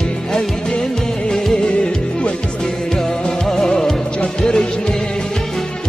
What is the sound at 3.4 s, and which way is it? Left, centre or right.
Music, centre.